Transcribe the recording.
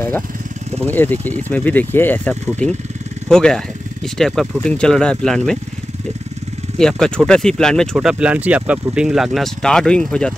जाएगा। और ये देखिए इसमें भी देखिए ऐसा फ्रूटिंग हो गया है, इस टाइप का फ्रूटिंग चल रहा है प्लांट में। ये आपका छोटा सी प्लांट में, छोटा प्लांट ही आपका फ्रूटिंग लगना स्टार्ट हो जाता।